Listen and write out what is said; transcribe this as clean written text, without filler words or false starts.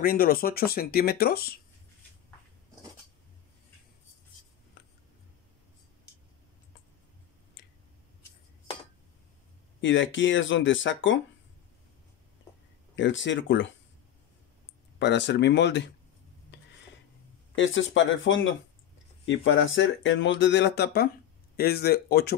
Abriendo los 8 centímetros. Y de aquí es donde saco el círculo para hacer mi molde. Este es para el fondo. Y para hacer el molde de la tapa es de 8.